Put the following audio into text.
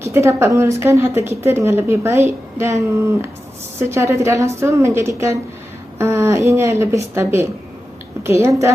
Kita dapat menguruskan harta kita dengan lebih baik dan secara tidak langsung menjadikan ianya lebih stabil. Okey, yang terakhir.